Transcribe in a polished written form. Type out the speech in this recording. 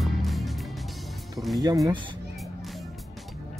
Atornillamos.